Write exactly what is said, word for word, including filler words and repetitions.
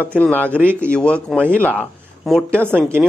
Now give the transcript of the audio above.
नागरिक, युवक, महिला मोठ्या संख्येने.